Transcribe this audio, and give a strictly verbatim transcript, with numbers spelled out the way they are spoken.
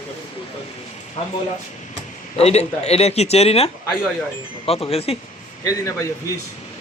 हम बोला। এইটা এটা কি চেরি না? আইও আইও আইও। কত কেজি? কেজি না ভাইয়া, বিশ।